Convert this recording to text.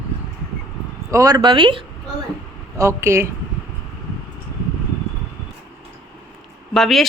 Over Bhavi. Okay. Bhavya.